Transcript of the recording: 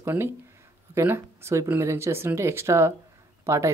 ఓకేనా. సో ఇప్పుడు మీరు ఏం చేస్తారంటే ఎక్స్ట్రా పార్ట్.